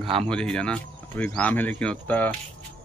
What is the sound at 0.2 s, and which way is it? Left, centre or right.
Speech, centre.